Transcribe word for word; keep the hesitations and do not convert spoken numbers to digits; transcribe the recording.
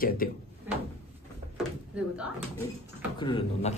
じゃあやってよ。どういうこと？クルルの泣き。